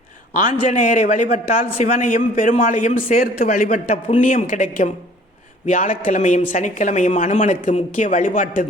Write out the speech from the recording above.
ஆஞ்சநேயரை வழிபட்டால் சிவனையும் பெருமாளையும் சேர்த்து வழிபட்ட புண்ணியம் கிடைக்கும். வியாழக்கிழமையும் சனிக்கிழமையும் அனுமனுக்கு முக்கிய வழிபாட்டு.